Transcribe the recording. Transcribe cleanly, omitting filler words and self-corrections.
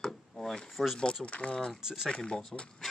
Alright, first bottle, second bottle.